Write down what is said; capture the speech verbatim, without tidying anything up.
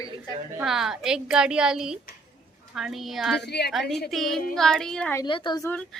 हा, एक गाडी आली आणि आणि तीन गाडी राहिलेत अजून.